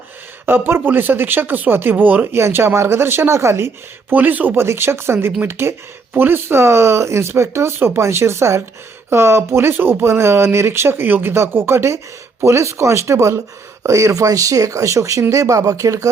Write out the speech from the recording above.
अपर police अधीक्षक स्वाती भोर यांच्या मार्गदर्शनाखाली पोलीस उपअधीक्षक Sandeep Mitke, police inspector Sopan Shirsat, police उपनिरीक्षक योगिता कोकाटे, पोलीस कॉन्स्टेबल इरफान शेख, अशोक शिंदे, बाबा खेडकर.